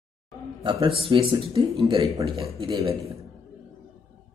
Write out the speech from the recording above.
அப்புறம் ஸ்பேஸ் விட்டுட்டு இங்கே ரைட் பண்ணிக்கோங்க இதே வேல்யூ.